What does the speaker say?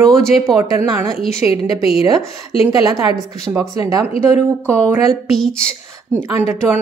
Raw J Potter എന്നാണ് ഈ ഷെയ്ഡിന്റെ പേര്. ലിങ്ക് എല്ലാം താഴെ ഡിസ്ക്രിപ്ഷൻ ബോക്സിലുണ്ടാകും. ഇതൊരു coral peach undertone.